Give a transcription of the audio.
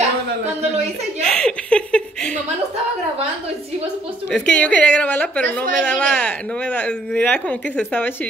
Cuando lo hice yo, mi mamá no estaba grabando. And she was supposed to Es que yo quería grabarla, pero no me daba, no me da, mira como que se estaba.